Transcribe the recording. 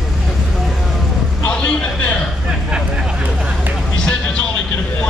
I'll leave it there. He said it's all he could afford.